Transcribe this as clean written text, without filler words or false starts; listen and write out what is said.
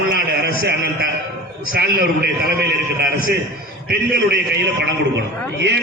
தமிழ்நாடு அரசு, அண்ணன் ஸ்டாலின் அவர்களுடைய தலைமையில் இருக்கின்ற அரசு பெண்களுடைய கையில பணம் கொடுக்கணும். ஏன்?